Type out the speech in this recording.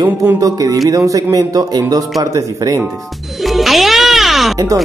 Un punto que divida un segmento en dos partes diferentes. Entonces,